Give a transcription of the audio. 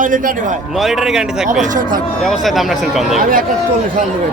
9 লিটারই ভাই। 9 লিটারের গ্যারান্টি থাকবে। অবশ্যই থাকবে। এই অবস্থায় দাম রাখছেন কেমন? আমি 1,40,000 নেবো।